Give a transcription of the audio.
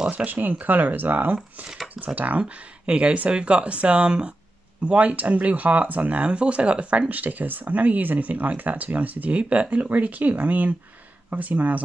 Especially in colour as well. Upside down. Here you go. So we've got some white and blue hearts on there. We've also got the French stickers. I've never used anything like that, to be honest with you, but they look really cute. I mean, obviously my nails